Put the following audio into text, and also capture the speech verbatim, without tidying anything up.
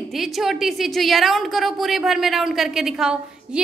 थी छोटी सी चुईया। राउंड करो, पूरे भर में राउंड करके दिखाओ। ये।